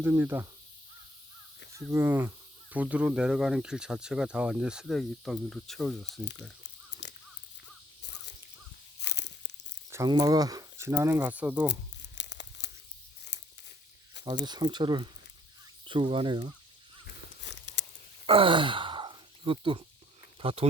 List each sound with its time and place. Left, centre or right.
0.0 s speech: centre
1.9 s speech: centre
7.0 s crow: left
9.0 s crunch: left
9.9 s speech: centre
11.7 s crumpling: left
13.3 s tearing: left
14.4 s speech: centre
18.3 s sigh: right
20.4 s speech: right